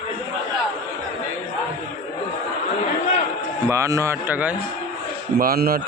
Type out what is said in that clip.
52,000 টাকায়, 52,000।